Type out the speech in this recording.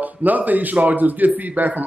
Another thing you should always do is get feedback from